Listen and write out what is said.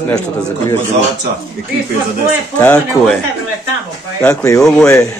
Nešto da zabilježimo. Vozača ekipe za 10. Tako je. Dakle, ovo je.